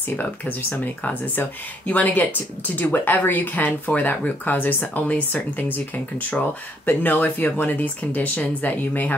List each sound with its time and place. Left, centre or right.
0.1 s speech: left
6.9 s speech: left